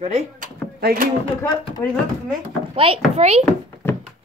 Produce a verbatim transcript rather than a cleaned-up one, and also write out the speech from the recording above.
Ready? Like you look up. Ready? Look for me. Wait, three,